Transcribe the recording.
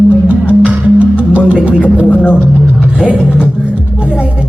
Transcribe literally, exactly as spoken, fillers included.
มึงไปคุยกับกูข้างนอกเอ๊ะ อะไรกัน